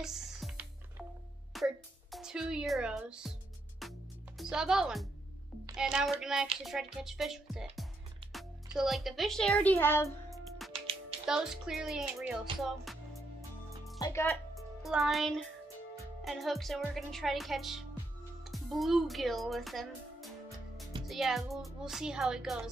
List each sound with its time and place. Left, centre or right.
0.0 s music: centre
1.5 s speech: centre
3.8 s music: centre
4.4 s speech: centre
10.7 s music: right
11.2 s speech: centre
12.5 s music: centre
13.9 s speech: centre
14.8 s speech: centre